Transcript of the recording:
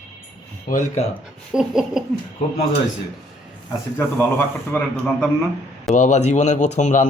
Welcome. খুব মজা হয়েছে। আসিফ যত ভালো ভাগ করতে পারে তো জানতাম না। বাবা জীবনের প্রথম রান্না।